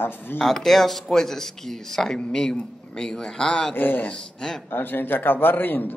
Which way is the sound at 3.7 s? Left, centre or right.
Left.